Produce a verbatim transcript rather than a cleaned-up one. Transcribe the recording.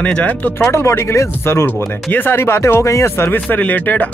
जाए तो throttle body के लिए जरूर बोलें। ये सारी बातें हो गई हैं सर्विस से रिलेटेड।